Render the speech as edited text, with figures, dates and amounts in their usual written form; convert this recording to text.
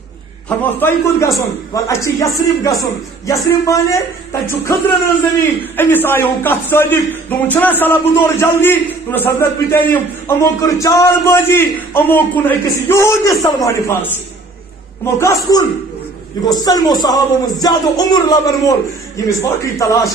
فرمووُکھ، تۄہہِ کوٚت گژھُن؟ وَلہٕ، اَسہِ چھِ یثرب گژھُن۔ یثرب معنی تَتہِ چھُ کھٔزرن ہٕنٛز زٔمیٖن۔ أمِس آیو کتھ صٲدِق، دوٚپُن، چھُنا صلاح بہٕ دورٕ جلدی؟ دوٚپنَس، حضرت، بہٕ تہِ یِم۔ یِمو کٔر چال بٲزی، یِمو کُن أکِس یہوٗدِس سلمان فارسی۔ یِمو کس کُن؟ یہِ گوٚو سٲلمو صحابو منٛز زیادٕ عمر لبن وول، ییٚمِس واقعی تلاش۔